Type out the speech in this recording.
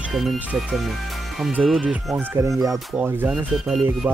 Comment section में, हम ज़रूर रिस्पॉन्स करेंगे आपको। और जाने से पहले एक बार।